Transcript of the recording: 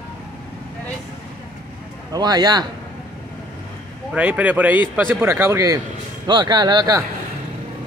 Vamos allá. Por ahí, pero por ahí, pase por acá porque... No, acá, al lado acá.